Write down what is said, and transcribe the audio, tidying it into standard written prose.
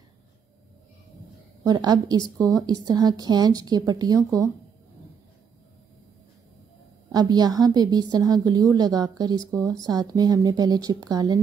और अब इसको इस तरह खींच के पट्टियों को अब यहाँ पे भी इस तरह ग्लू लगाकर इसको साथ में हमने पहले चिपका लेना।